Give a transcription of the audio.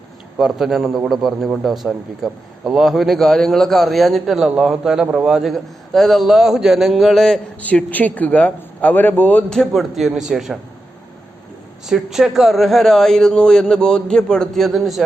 അർത്ഥം ഞാൻ ഒന്നുകൂടെ പറഞ്ഞുകൊണ്ട് അവസാനിപ്പിക്കാം. അള്ളാഹുവിന് കാര്യങ്ങളൊക്കെ അറിയാഞ്ഞിട്ടല്ല അള്ളാഹു താല പ്രവാചക, അതായത് അള്ളാഹു ജനങ്ങളെ ശിക്ഷിക്കുക അവരെ ബോധ്യപ്പെടുത്തിയതിന് ശേഷം, ശിക്ഷയ്ക്ക് അർഹരായിരുന്നു എന്ന് ബോധ്യപ്പെടുത്തിയതിന്.